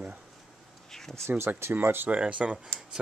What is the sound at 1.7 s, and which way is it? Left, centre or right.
Speech, right.